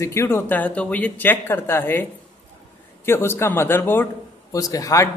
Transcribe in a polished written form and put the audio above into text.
Execute होता है तो वो ये चेक करता है कि उसका मदरबोर्ड, उसके हार्ड।